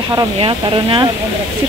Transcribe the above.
Haram ya, karena.